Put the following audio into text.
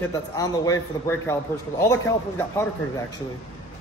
Kit that's on the way for the brake calipers, because all the calipers got powder coated actually.